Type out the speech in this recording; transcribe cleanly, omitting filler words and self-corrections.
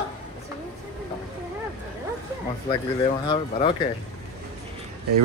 Most likely they don't have it, but okay. Hey.